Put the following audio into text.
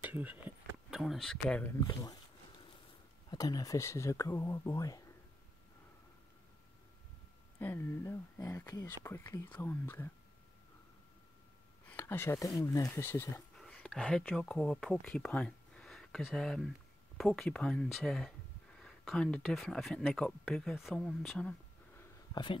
Don't want to scare him, do I? I don't know if this is a girl or a boy. Hello, look at his prickly thorns there. Actually, I don't even know if this is a hedgehog or a porcupine, because porcupines are kind of different. I think they got bigger thorns on them. I think.